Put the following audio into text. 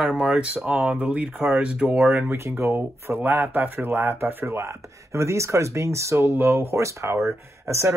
Tire marks on the lead car's door, and we can go for lap after lap after lap. And with these cars being so low horsepower, Assetto